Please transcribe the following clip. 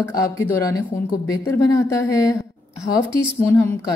आपके दौरान खून को बेहतर बनाता है। हाफ टी स्पून हम।